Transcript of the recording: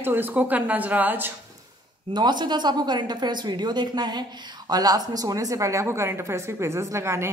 तो इसको करना जरा आज 9 से 10 आपको current affairs video देखना है और लास्ट में सोने से पहले आपको करंट अफेयर्स के क्विजेस लगाने हैं।